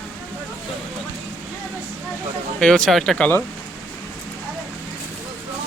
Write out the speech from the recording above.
এই হচ্ছে আরেকটা কালার।